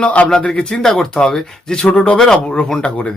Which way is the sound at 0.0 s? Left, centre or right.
Left.